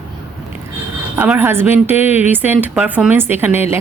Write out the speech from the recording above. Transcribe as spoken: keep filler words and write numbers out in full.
আমার হাজবেন্ডের recent performance এখানে।